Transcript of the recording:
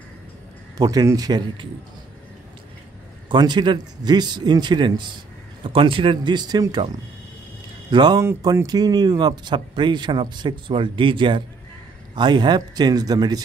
Potentiality. Consider this incidence, consider this symptom. Long continuing of suppression of sexual desire, I have changed the medicine.